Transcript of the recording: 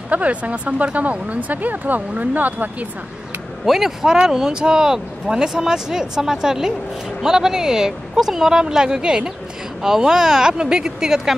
तपाईँहरूसँग सम्पर्कमा हुनुहुन्छ कि अथवा हुनुहुन्न अथवा के छ? होइन, फरार हुनुहुन्छ भन्ने समाचारले मलाई पनि कस्तो नराम्रो लाग्यो कि होइन। उहाँ आफ्नो व्यक्तिगत काम।